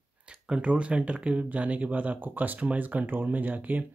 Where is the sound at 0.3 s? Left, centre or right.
Centre.